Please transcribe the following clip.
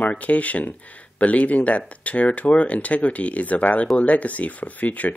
Demarcation, believing that territorial integrity is a valuable legacy for future.